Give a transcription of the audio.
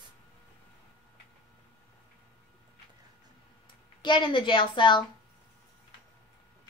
Get in the jail cell.